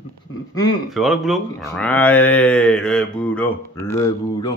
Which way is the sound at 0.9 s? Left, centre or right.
Centre.